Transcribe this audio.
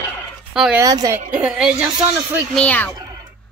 Okay, that's it. It's just starting to freak me out.